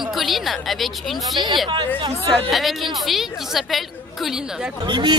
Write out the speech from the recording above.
Colline avec une fille qui s'appelle Colline. Mimi.